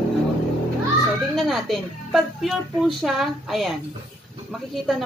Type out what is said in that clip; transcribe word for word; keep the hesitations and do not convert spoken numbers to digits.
So, tingnan natin. Pag pure po siya, ayan, makikita na.